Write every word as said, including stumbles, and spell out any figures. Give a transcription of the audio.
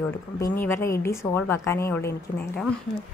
കൊടുക്കും. പിന്നെ ഇവരുടെ ഇടി സോൾവ് ആക്കാനേ ഉള്ളൂ എനിക്ക് നേരം.